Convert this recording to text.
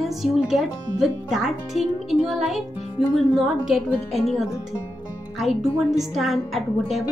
You will get with that thing in your life, you will not get with any other thing. I do understand at whatever